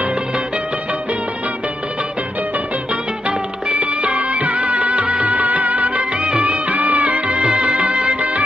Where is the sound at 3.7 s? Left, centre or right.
Right.